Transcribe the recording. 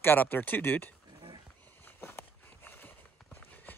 Got up there too, dude.